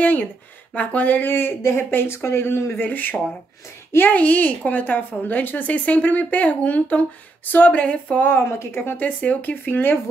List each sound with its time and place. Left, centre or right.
0.0 s a woman's voice: left
7.8 s a woman's voice: centre
8.3 s speech: left
9.0 s a woman's voice: left